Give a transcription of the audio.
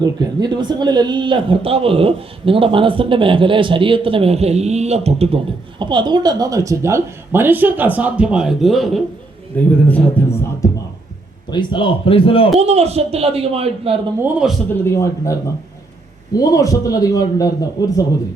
കേൾക്കുകയാണ്. ഈ ദിവസങ്ങളിലെല്ലാം കർത്താവ് നിങ്ങളുടെ മനസ്സിന്റെ മേഖല, ശരീരത്തിന്റെ മേഖല എല്ലാം തൊട്ടിട്ടുണ്ട്. അപ്പോൾ അതുകൊണ്ട് എന്താണെന്ന് വെച്ച് കഴിഞ്ഞാൽ മനുഷ്യർക്ക് അസാധ്യമായത് ദൈവത്തിന് സാധ്യമാണ്. സാധ്യമാണ്. Praise the Lord. Praise the Lord. 3 വർഷത്തിലധികമായിട്ടുണ്ടായിരുന്ന, 3 വർഷത്തിലധികമായിട്ടുണ്ടായിരുന്ന, 3 വർഷത്തിലധികമായിട്ടുണ്ടായിരുന്ന ഒരു സഹോദരി.